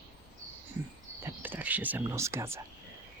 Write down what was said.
Ten ptak się ze mną zgadza.